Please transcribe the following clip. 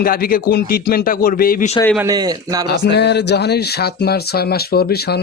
গাভীকে কোন ট্রিটমেন্টটা করবে এই বিষয়ে মানে নার্ভাস। আপনার যখনই 7 মাস 6 মাস পর।